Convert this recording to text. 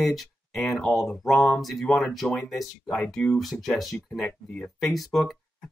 And all the ROMs. If you want to join this, I do suggest you connect via Facebook.